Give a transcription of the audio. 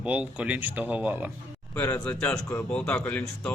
Болт колінчатого вала. Перед затяжкою болта колінчатого.